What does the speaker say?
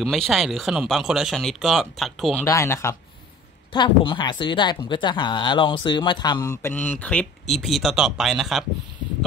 ไม่ใช่หรือขนมปังคนละชนิดก็ทักท้วงได้นะครับ ถ้าผมหาซื้อได้ผมก็จะหาลองซื้อมาทำเป็นคลิป EP ต่อๆไปนะครับ